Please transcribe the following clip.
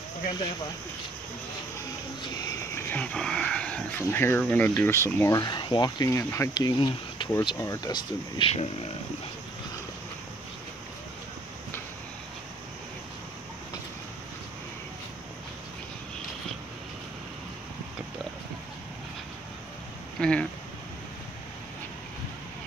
And from here, we're going to do some more walking and hiking towards our destination. Look at that. Yeah.